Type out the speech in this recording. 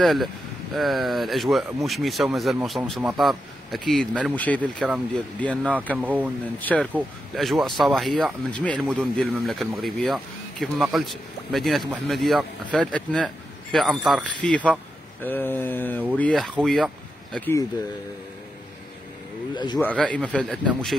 الأجواء مشمسه ومازال ما وصلناش المطار. أكيد مع المشاهدين الكرام ديالنا كنبغيو نتشاركوا الأجواء الصباحية من جميع المدن ديال المملكة المغربية. كيف ما قلت مدينة المحمدية في هذه الأثناء فيها امطار خفيفة ورياح قوية أكيد، والأجواء غائمه في هذه الأثناء. مشاهدينا.